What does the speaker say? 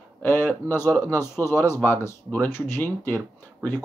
nas suas horas vagas, durante o dia inteiro. Porque